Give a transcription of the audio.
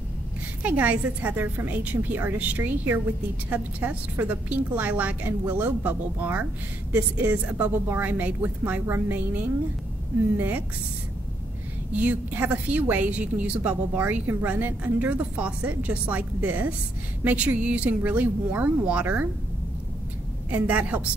Hey guys, it's Heather from H&P Artistry here with the tub test for the Pink Lilac and Willow Bubble Bar. This is a bubble bar I made with my remaining mix. You have a few ways you can use a bubble bar. You can run it under the faucet just like this. Make sure you're using really warm water, and that helps